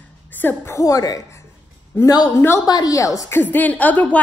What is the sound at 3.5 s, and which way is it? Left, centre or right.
Speech, left.